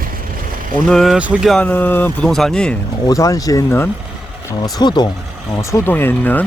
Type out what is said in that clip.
오늘 소개하는 부동산이 오산시에 있는 서동에 있는